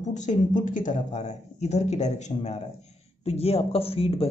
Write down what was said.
से इनपुट की तरफ आ रहा है, इधर की डायरेक्शन में आ रहा है, तो ये आपका फीडबैक।